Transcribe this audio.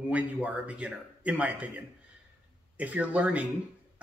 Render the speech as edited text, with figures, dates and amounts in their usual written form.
When you are a beginner, in my opinion. If you're learning,